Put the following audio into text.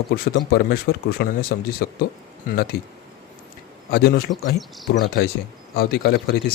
પુરુષોત્તમ પરમેશ્વર કૃષ્ણને સમજી શકતો નથી. આજનો શ્લોક અહીં પૂર્ણ થાય છે. આવતીકાલે ફરીથી.